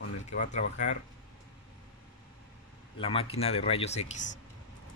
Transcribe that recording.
Con el que va a trabajar la máquina de rayos X.